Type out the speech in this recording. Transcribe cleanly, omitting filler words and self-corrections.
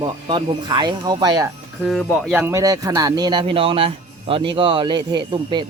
เบาะตอนผมขายให้เขาไปอ่ะ คือเบาะยังไม่ได้ขนาดนี้นะพี่น้องนะ ตอนนี้ก็เละเทะตุ้มเป๊ะ